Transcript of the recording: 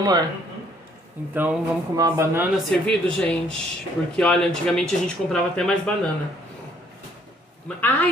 Amor? Então vamos comer uma banana servido, gente. Porque, olha, antigamente a gente comprava até mais banana. Ai,